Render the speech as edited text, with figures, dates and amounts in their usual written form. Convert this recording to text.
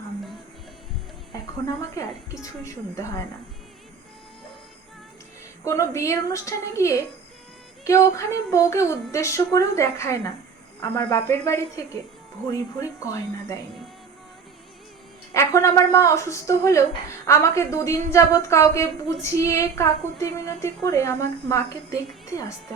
আমি। এখন আমাকে আর কিছুই শুনতে হয় না। কোনো বিয়ের অনুষ্ঠানে গিয়ে কেউ ওখানে বউকে উদ্দেশ্য করেও দেখায় না আমার বাপের বাড়ি থেকে ভুরি ভুরি গয়না দেয়নি। এখন আমার মা অসুস্থ হলেও আমাকে দুদিন যাবৎ কাউকে বুঝিয়ে কাকুতি মিনতি করে আমার মাকে দেখতে আসতে।